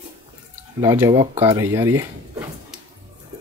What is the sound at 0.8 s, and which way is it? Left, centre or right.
Speech, centre.